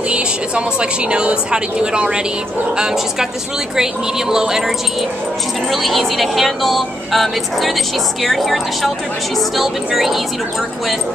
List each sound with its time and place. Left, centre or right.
0.1 s a woman's voice: right
5.7 s speech: centre